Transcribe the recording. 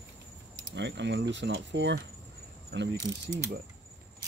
All right, I'm gonna loosen up four. I don't know if you can see, but.